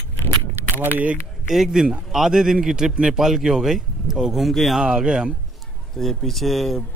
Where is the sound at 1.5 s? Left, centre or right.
Centre.